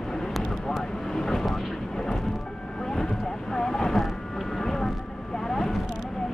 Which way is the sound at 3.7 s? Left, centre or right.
Centre.